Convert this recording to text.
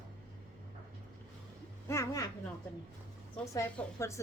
งามงามพี่น้องตัวนี้สงสัยเพิ่น